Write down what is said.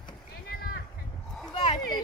Hyvä, ettei.